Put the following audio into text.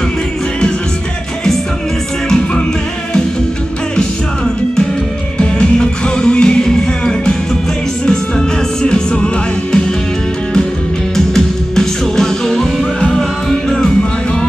Means is a staircase of misinformation. And the code we inherit, the basis, the essence of life. So I go umbrella under my own.